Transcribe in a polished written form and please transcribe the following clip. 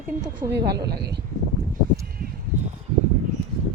কিন্তু খুবই ভালো লাগে।